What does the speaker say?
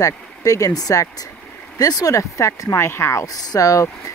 Big insect. This would affect my house. So